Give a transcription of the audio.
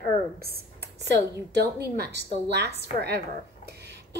Herbs. So you don't need much. They'll last forever.